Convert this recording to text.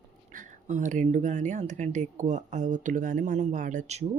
రెండు కానీ అంతకంటే ఎక్కువ ఒత్తులు కానీ మనం వాడచ్చు.